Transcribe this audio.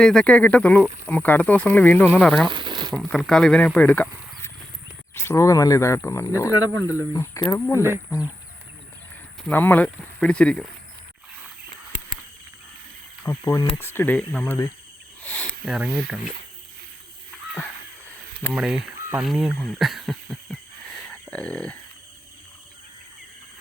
ഇതൊക്കെ കിട്ടത്തുള്ളൂ. നമുക്ക് അടുത്ത ദിവസങ്ങളിൽ വീണ്ടും ഒന്നുകൂടെ ഇറങ്ങണം. അപ്പം തൽക്കാലം ഇവനെ ഇപ്പോൾ എടുക്കാം. സ്ട്രോക്ക് നല്ല ഇതാ കേട്ടോ, നല്ല കിടപ്പുണ്ടല്ലോ. കിടപ്പുണ്ട്. നമ്മൾ പിടിച്ചിരിക്കുന്നു. അപ്പോൾ നെക്സ്റ്റ് ഡേ നമ്മളത് ഇറങ്ങിയിട്ടുണ്ട് നമ്മുടെ പന്നിയെ കൊണ്ട്.